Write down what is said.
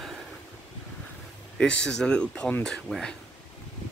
This is the little pond where